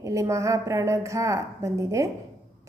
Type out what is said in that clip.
ಇಲ್ಲಿ ಮಹಾಪ್ರಾಣ ಘ ಬಂದಿದೆ.